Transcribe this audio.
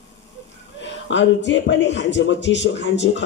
अरू जे पनि खान्छु म, चिसो खान्छु।